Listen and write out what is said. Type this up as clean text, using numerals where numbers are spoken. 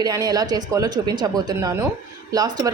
బిర్యానీ ఎలా చేసుకోవాలో చూపించబోతున్నాను. లాస్ట్ వరకు.